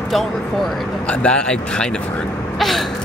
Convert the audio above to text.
Don't record. That I kind of heard.